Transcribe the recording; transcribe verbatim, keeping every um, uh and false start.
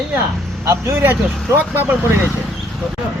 અહીંયા આપ જોઈ રહ્યા છો, સ્ટોકમાં પણ મળી રહે છે. તો.